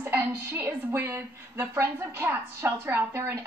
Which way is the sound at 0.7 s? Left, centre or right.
Right.